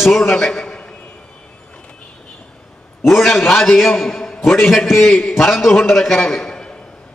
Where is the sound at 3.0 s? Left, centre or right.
Centre.